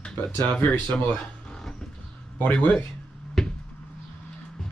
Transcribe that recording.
But very similar bodywork.